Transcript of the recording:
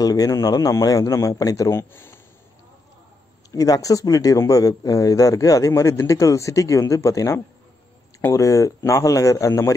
வேணும்னாலும் நம்மளே வந்து நம்ம பண்ணி தருவோம். இது அக்சசிபிலிட்டி ரொம்ப இதாக இருக்குது. அதே மாதிரி திண்டுக்கல் சிட்டிக்கு வந்து பார்த்திங்கன்னா ஒரு நாகல் நகர் அந்த மாதிரி.